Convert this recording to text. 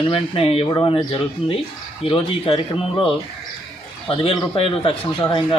వెంటనే ఇవ్వడం అనేది జరుగుతుంది. ఈరోజు ఈ కార్యక్రమంలో 10,000 రూపాయలు తక్షణ సహాయంగా.